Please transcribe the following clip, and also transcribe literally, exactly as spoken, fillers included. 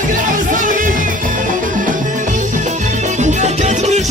وما كتبريش.